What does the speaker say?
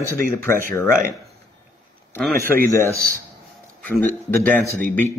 Density to pressure, right? I'm going to show you this from the density.